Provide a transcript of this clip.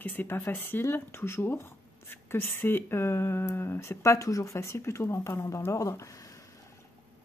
Que c'est pas facile, toujours, que c'est pas toujours facile, plutôt en parlant dans l'ordre.